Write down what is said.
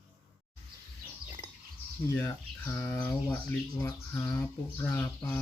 Yathā vārivahā pūrā